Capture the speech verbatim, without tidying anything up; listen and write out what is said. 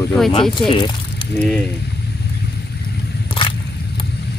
Tuh, Tuh, ijik-ijik. Masih. Nih.